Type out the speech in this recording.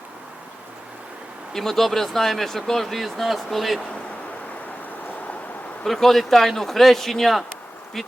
І ми добре знаємо, що кожен із нас, коли проходить тайну хрещення, під